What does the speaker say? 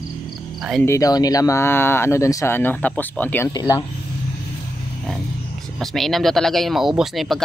Hindi daw nila maano doon sa ano, tapos paunti-unti lang. Yan. Mas mainam daw talaga yung maubos na yung pagkain.